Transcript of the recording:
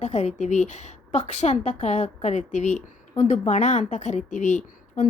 ಕರಿತೀವಿ, ಪಕ್ಷ ಅಂತ ಕರಿತೀವಿ, ಒಂದು ಬಣ ಅಂತ ಕರಿತೀವಿ. ಒಂದು.